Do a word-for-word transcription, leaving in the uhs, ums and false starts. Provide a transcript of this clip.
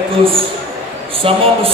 Sa.